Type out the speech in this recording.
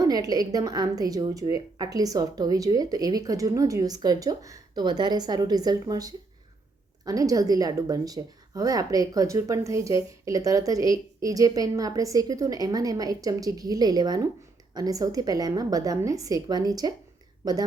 ને એટલે એકદમ આમ થઈ જવું જોઈએ, આટલી સોફ્ટ હોવી જોઈએ. તો એવી ખજૂરનો જ યુઝ કરજો તો વધારે સારું રિઝલ્ટ મળશે અને જલ્દી લાડુ બનશે. હવે આપણે ખજૂર પણ થઈ જાય એટલે તરત જ એ જે પેનમાં આપણે શેક્યું હતું ને એમાં ને એમાં એક ચમચી ઘી લઈ લેવાનું અને સૌથી પહેલાં એમાં બદામને શેકવાની છે. બદામ.